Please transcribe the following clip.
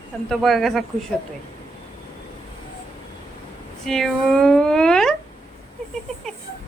आणि तो बघा कसा खुश होतोय. चिऊ.